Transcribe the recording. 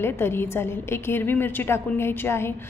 तरीही चालेल. एक हिरवी मिरची टाकून घ्यायची आहे.